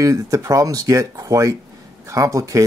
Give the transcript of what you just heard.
The problems get quite complicated.